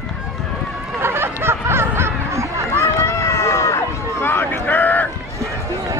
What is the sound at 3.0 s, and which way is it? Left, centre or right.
Run, left.